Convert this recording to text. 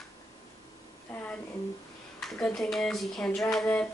Bad, and the good thing is you can't drive it.